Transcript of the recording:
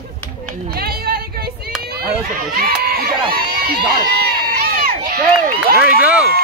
Yeah, you got it, Gracie. All right, let's go, Gracie. You got out. She's got it. Hey! There you go.